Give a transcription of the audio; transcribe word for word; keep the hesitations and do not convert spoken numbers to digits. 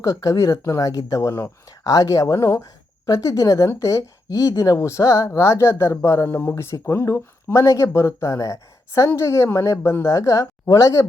ಕವಿರತ್ನನಾಗಿದ್ದವನು. ಹಾಗೆ ಅವನು ಪ್ರತಿದಿನದಂತೆ ಈ ದಿನವೂ ಸಹ ರಾಜ ದರ್ಬಾರನ್ನು ಮುಗಿಸಿಕೊಂಡು ಮನೆಗೆ ಬರುತ್ತಾನೆ. ಸಂಜೆಗೆ ಮನೆ ಬಂದಾಗ ಒಳಗೆ.